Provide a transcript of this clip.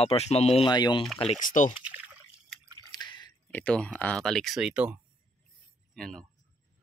First mamunga yung Calixto. Ito, Calixto ito. Yan o.